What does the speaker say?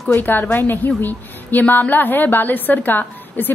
कोई कार्रवाई नहीं हुई। ये मामला है बालेसर का। इसी